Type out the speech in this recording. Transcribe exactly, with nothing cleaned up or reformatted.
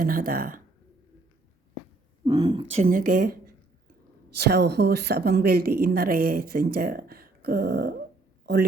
하다. 음, 저녁에 샤워 후 사방벨드 이 나라에서 이제 그.